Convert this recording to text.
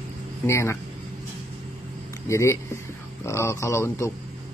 Ini enak. Jadi kalau untuk